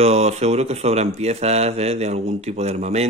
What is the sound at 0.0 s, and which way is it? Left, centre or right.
Speech, right.